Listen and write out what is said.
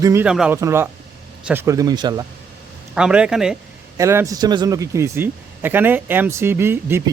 2 minute আমরা আলোচনাটা শেষ করে দেবো ইনশাল্লাহ। আমরা এখানে অ্যালার্ম সিস্টেমের জন্য কী কিনেছি, এখানে MCB DP।